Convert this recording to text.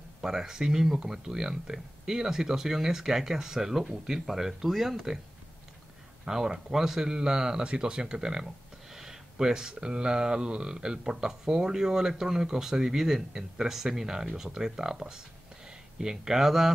para sí mismo como estudiante. Y la situación es que hay que hacerlo útil para el estudiante. Ahora, ¿cuál es la situación que tenemos? Pues el portafolio electrónico se divide en tres seminarios o tres etapas. Y en cada